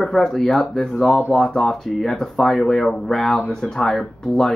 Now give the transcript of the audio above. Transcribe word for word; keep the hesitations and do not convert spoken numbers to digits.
Correctly, yep, this is all blocked off to you. You have to find your way around this entire bloody